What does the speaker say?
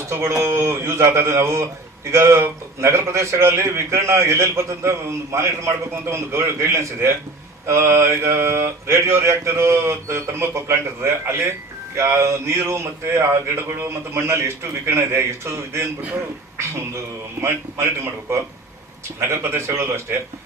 ವಸ್ತುಗಳು ಯೂಸ್ ಆದಾಗ ನಾವು ಈಗ ನಗರ ಪ್ರದೇಶಗಳಲ್ಲಿ ವಿಕಿರಣ ಎಲ್ಲೆಲ್ಲಿ ಬರ್ತದೆ ಅಂತ ಒಂದು ಮಾನಿಟರ್ ಮಾಡಬೇಕು ಅಂತ ಒಂದು ಗೈಡ್ಲೈನ್ಸ್ ಇದೆ. ಈಗ ರೇಡಿಯೋ ರಿಯಾಕ್ಟರು, thermo plant ಇರ್ತದೆ. ಅಲ್ಲಿ ನೀರು ಮತ್ತು ಆ ಗಿಡಗಳು ಮತ್ತು ಮಣ್ಣಲ್ಲಿ ಎಷ್ಟು ವಿಕಿರಣ ಇದೆ, ಎಷ್ಟು ಇದೆ ಅಂದ್ಬಿಟ್ಟು ಒಂದು ಮಾನಿಟರ್ ಮಾಡಬೇಕು. ನಗರ ಪ್ರದೇಶಗಳಲ್ಲೂ ಅಷ್ಟೇ.